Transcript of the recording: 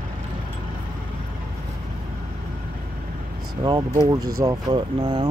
So all the boards is off up now.